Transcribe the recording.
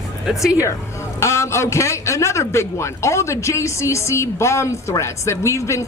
Let's see here. Okay, another big one. All the JCC bomb threats that we've been